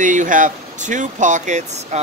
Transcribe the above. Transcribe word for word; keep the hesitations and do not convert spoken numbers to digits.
You have two pockets.